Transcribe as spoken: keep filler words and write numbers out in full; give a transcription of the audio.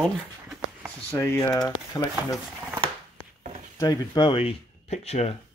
On. This is a uh, collection of David Bowie picture.